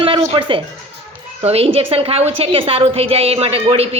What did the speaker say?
મારવું પડશે. તો હવે ઇન્જેક્શન ખાવું છે કે સારું થઈ જાય એ માટે ગોળી?